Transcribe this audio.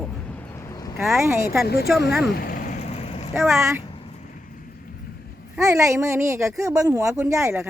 ขายให้ท่านผู้ชมนำ แต่ว่า ไฮไลท์มื้อนี้ก็คือเบิ่งหัวคุณยายล่ะค่ะ